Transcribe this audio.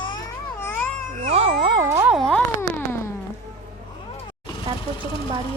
তারপর যখন বাড়ি।